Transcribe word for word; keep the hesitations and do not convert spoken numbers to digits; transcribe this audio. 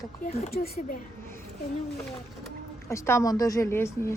Я хочу себе. Я не умею. Ось там он до железні.